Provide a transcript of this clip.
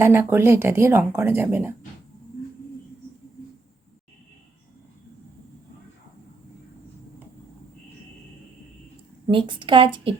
না করলে এটা দিয়ে রং করা যাবে না। নেক্সট কাজ।